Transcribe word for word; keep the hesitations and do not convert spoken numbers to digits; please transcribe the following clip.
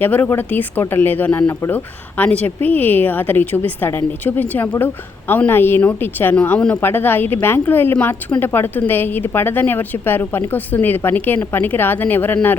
ఎవరు కూడా తీసుకోవటం లేదు అని అన్నప్పుడు అని చెప్పి అతనికి చూపిస్తాడండి. చూపించినప్పుడు అవునా ఈ నోటు ఇచ్చాను, అవును పడదా, ఇది బ్యాంకులో వెళ్ళి మార్చుకుంటే పడుతుందే, ఇది పడదని ఎవరు చెప్పారు, పనికొస్తుంది, ఇది పనికే పనికి రాదని ఎవరన్నారు.